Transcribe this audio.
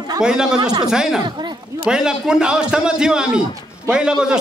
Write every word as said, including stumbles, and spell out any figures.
पहिलाको जस्तो छैन। पहिला कुन अवस्थामा थियौँ हामी, पहिलाको जस्तो।